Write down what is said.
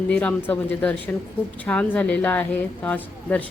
मंदिर आमचं म्हणजे दर्शन खूप छान झालेलं आहे. दर्शन.